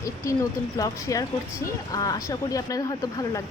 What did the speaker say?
একটি নতুন blog share করছি। আশা করি আপনাদের হয়তো ভালো লাগবে।